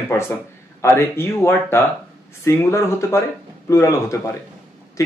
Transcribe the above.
Person. আর এই you ওয়ার্ডটা singular হতে পারে, প্লুরালও হতে পারে, ঠিক।